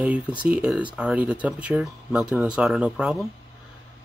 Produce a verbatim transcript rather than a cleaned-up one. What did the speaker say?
You can see it is already to temperature, melting the solder no problem.